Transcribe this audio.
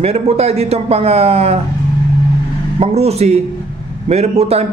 Meron po tayo dito pang Rusi, meron po tayong